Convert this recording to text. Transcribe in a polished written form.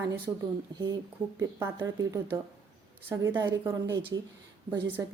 पाणी सुटून हे खूप पातळ पीठ होतं. सगळी तयारी करून घ्यायची. भजीचं.